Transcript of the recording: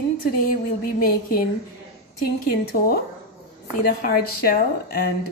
Today we'll be making Tinkintoe. See the hard shell, and